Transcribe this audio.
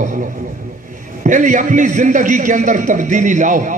पहले अपनी जिंदगी के अंदर तब्दीली लाओ।